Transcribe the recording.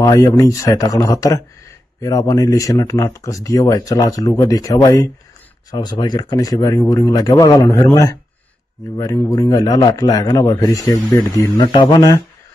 आई अपनी सहायता करने खातर। फिर आपने लेसे नट नट कस दिया भाई, चला चलू का देखा भाई, साफ सफाई करके इसके बैरिंग बुरिंग लग गया भाई। फिर मैं बैरिंग बुरिंग ला लाट लाएगा ना भाई, फिर इसके बेड दी नट अपन है।